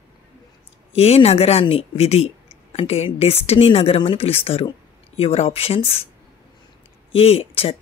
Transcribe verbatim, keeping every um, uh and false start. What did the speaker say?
ఏ నగరాన్ని విధి అంటే డెస్టినీ నగరం అని పిలుస్తారు? Your options: A.